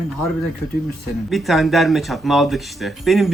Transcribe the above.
Harbiden kötüymüş senin. Bir tane derme çatma aldık işte. Benim